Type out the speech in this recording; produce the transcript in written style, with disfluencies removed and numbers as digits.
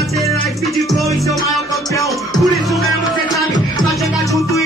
Ser Speed Flow e seu maior campeão. Por isso mesmo cê sabe, só chega junto.